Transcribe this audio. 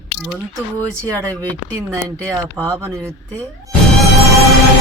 గొంతు కోసి ఆడ పెట్టిందంటే ఆ పాపను చూస్తే.